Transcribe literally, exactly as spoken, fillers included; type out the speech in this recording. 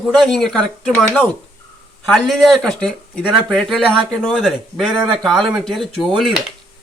ಕೂಡ ಹೀಗೆ ಕರೆಕ್ಟ್ ಮಾಡಲ ಹೌದು. ಹಲ್ಲಿದೆ ಕಷ್ಟೇ, ಇದರ ಪೇಟೆಯಲ್ಲಿ ಹಾಕೊಂಡು ಹೋದರೆ ಬೇರೆಯವರ ಕಾಲು ಮೆಟ್ಟಿದರೆ ಚೋಲಿದೆ.